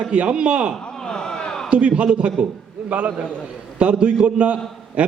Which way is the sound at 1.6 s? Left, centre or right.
Right.